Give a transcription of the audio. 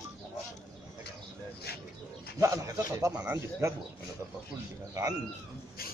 لا، أنا حاططها طبعا عندي في جدول، أنا ببقى كل عندي.